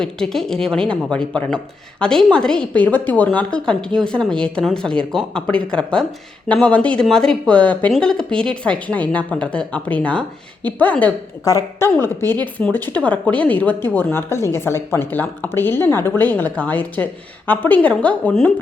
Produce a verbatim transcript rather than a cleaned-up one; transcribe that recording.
வெற்றிக்கு இறைவனை நம்ம வழிபடணும். அதே மாதிரி இப்போ இருபத்தி ஒரு நாட்கள் கண்டினியூஸாக நம்ம ஏற்றணும்னு சொல்லியிருக்கோம். அப்படி இருக்கிறப்ப நம்ம வந்து இது மாதிரி இப்போ பெண்களுக்கு பீரியட்ஸ் ஆயிடுச்சுன்னா என்ன பண்ணுறது அப்படின்னா, இப்போ அந்த கரெக்டாக உங்களுக்கு பீரியட்ஸ் முடிச்சுட்டு வரக்கூடிய அந்த இருபத்தி ஒரு நாட்கள் நீங்கள் செலக்ட் பண்ணிக்கலாம். அப்படி இல்லை நடுவில் எங்களுக்கு ஆயிடுச்சு அப்படிங்கிறவங்க ஒன்றும்.